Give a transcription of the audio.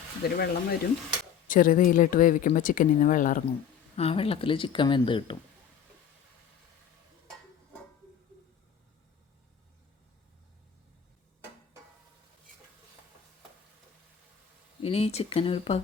ഇതൊരു വെള്ളം വരും. ചെറിയ തീയിലിട്ട് വേവിക്കുമ്പോൾ ചിക്കനിൽ നിന്ന് വെള്ളം ഇറങ്ങും. ആ വെള്ളത്തിൽ ചിക്കൻ വെന്ത് കിട്ടും. ഇനി ഈ ചിക്കൻ ഒരു